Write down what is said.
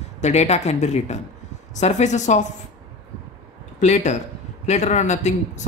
The data can be written. Surfaces of platter are nothing.